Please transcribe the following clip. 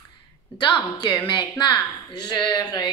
Donc, maintenant, je